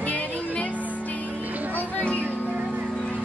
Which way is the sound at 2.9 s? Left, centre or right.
Left.